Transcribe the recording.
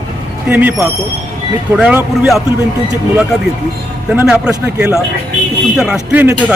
ते मी पाहतो. मी थोड्या वेळापूर्वी अतुल बेनकेंची एक मुलाखत घेतली. त्यांना मी हा प्रश्न केला की तुमच्या राष्ट्रीय नेते.